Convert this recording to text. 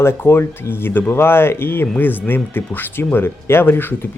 Але Кольт її добиває, і ми з ним типу штімери. Я вирішую.